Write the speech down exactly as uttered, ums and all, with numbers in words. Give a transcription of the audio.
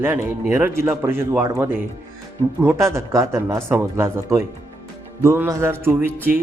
गेल्याने नेरळ जिल्हा परिषद वार्डमध्ये मोठा धक्का त्यांना समजला जातोय. दोन हजार चोवीसची.